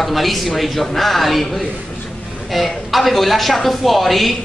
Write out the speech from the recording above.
Malissimo nei giornali, così. Avevo lasciato fuori.